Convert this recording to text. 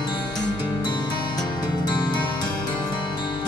(no speech)